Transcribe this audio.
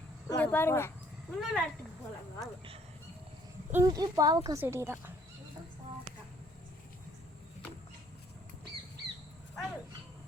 இங்கே பாருங்க. இன்னொரு இடத்துக்கு போகலாம் வாங்க. இங்கேயும் பாவக்காய் செடி தான். வாங்க.